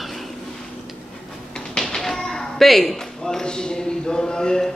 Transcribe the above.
Babe. All this shit nigga be doing out here.